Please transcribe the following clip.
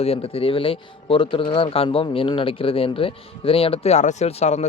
என்று தெரியவில்லை. பொறுத்திருந்து தான் காண்போம் என்ன நடக்கிறது என்று. இதனையடுத்து அரசியல் சார்ந்த.